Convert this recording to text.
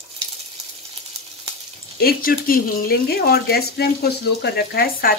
एक चुटकी हींग लेंगे और गैस फ्लेम को स्लो कर रखा है। साथ